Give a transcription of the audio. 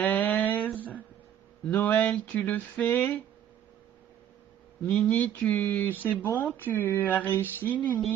Noël, tu le fais? Nini, c'est bon, tu as réussi, Nini?